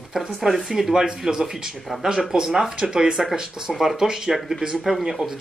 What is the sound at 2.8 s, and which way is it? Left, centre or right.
Speech, centre.